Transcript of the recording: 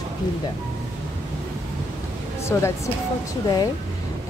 Peel them. So that's it for today.